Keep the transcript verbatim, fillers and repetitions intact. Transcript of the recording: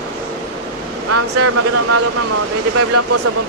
Ma'am, sir, magandang umaga, ma'am. Oh. twenty-five lang po sa